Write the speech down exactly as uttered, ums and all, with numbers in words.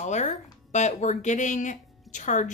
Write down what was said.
But we're getting charged.